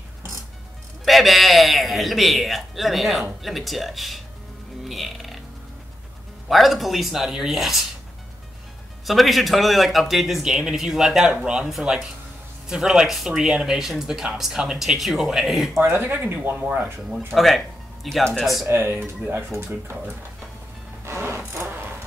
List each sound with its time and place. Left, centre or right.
1.0 s a man's voice: centre
6.5 s a man's voice: centre
9.0 s a man's voice: centre
15.8 s speech: right
17.3 s a man's voice: centre
18.7 s speech: right
21.0 s music: right